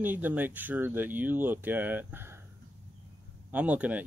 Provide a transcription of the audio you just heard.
Need to make sure that you look at, I'm looking at